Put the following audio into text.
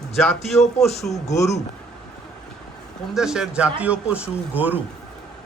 জাতীয় পশু গরু? কোন দেশের জাতীয় পশু গরু?